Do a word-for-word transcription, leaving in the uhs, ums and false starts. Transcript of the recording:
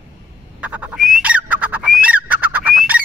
(no speech)